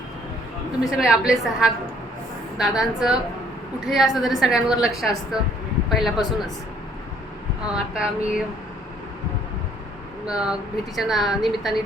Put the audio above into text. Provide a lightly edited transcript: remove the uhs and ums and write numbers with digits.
तुम्ही सगळे आपलेच आहात. दादांचं कुठेही असलं तरी सगळ्यांवर लक्ष असतं पहिल्यापासूनच. आता मी भेटीच्या निमित्ताने.